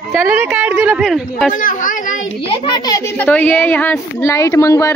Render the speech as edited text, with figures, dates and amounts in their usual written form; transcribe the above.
चलो रे काट दिलो फिर। तो ये यहाँ लाइट मंगवा।